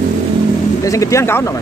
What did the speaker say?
Lek sing gedean gak ono, Mas.